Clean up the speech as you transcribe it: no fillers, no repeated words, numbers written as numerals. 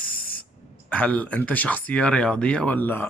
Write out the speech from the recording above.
هل أنت شخصية رياضية ولا؟